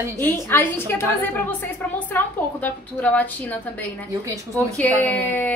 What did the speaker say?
E a gente quer trazer pra vocês, pra mostrar um pouco da cultura latina também, né? E o que a gente costuma Porque escutar também.